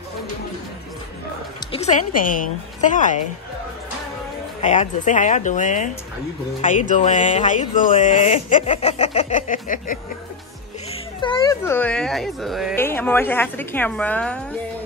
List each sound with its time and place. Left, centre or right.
1.6 s speech: centre
4.6 s speech: centre
6.9 s speech: centre